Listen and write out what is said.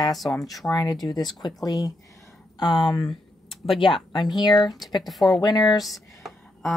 So I'm trying to do this quickly. But yeah, I'm here to pick the four winners.